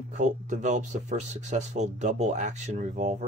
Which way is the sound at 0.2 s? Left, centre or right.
Right.